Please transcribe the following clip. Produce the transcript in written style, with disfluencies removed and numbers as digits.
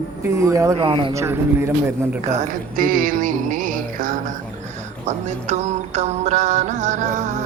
ചെയ്യാതെ കാണുക. ഒരു വീരം വരുന്നുണ്ട് കേട്ടോ. കാലത്തെ നിന്നെ കാണാൻ വന്നെത്തും തമ്പ്രാനാരാ.